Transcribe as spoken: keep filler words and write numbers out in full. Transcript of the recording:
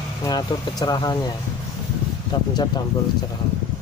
Mengatur kecerahannya. Kita pencet tombol kecerahan.